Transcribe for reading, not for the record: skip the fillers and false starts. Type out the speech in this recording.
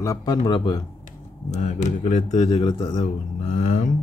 8 berapa? Nah, guna kalkulator je kalau tak tahu. 6.